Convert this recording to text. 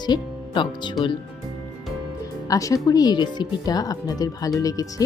টক ঝোল। আশা করি এই রেসিপিটা আপনাদের ভালো লেগেছে।